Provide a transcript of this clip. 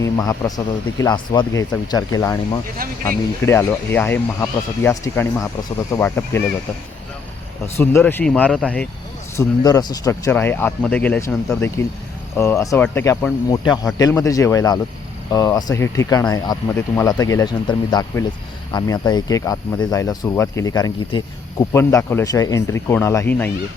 महाप्रसादाचा देखील आस्वाद घ्यायचा विचार केला आणि मग आम्ही इकडे आलो. हे आहे महाप्रसाद. याच ठिकाणी महाप्रसादाचं वाटप केलं जातं. सुंदर अशी इमारत आहे, सुंदर असं स्ट्रक्चर आहे. आतमध्ये गेल्याच्या नंतर देखील असं वाटतं की आपण मोठ्या हॉटेलमध्ये जेवायला आलो, असं हे ठिकाण आहे. आतमध्ये तुम्हाला आता गेल्याच्या नंतर मी दाखवेलच. आम्ही आता एक एक आतमध्ये जायला सुरुवात केली, कारण की इथे कुपन दाखवल्याशिवाय एंट्री कोणालाही नाही आहे.